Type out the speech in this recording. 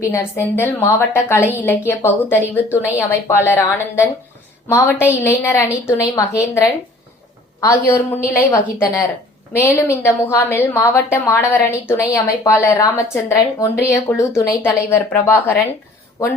உறுப்பினர் செந்தில், மாவட்ட கலை இலக்கிய பகுத்தறிவு துணை அமைப்பாளர் ஆனந்தன், மாவட்ட இளைஞர் அணி துணை மகேந்திரன் ஆகியோர் முன்னிலை வகித்தனர். மேலும் இந்த முகாமில் மாவட்ட மாணவரணி துணை அமைப்பாளர் ராமச்சந்திரன், ஒன்றிய குழு துணைத் தலைவர் பிரபாகரன்,